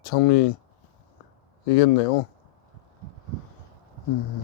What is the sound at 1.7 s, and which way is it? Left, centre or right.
Speech, left.